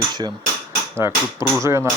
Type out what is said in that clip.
Чим. Так, тут пружина.